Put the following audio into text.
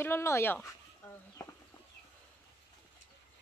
Lo lo rồi.